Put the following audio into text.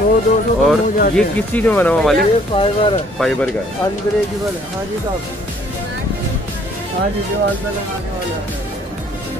और ये किस चीज़ में बना हुआ मालिक? ये फाइबर है। फाइबर का अनब्रेकेबल है। हाँ जी साहब, हाँ जी, दीवार पे लगाने वाला है।